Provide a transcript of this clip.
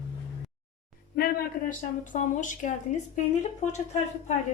Merhaba arkadaşlar, mutfağıma hoş geldiniz. Peynirli poğaça tarifi paylaşacağım.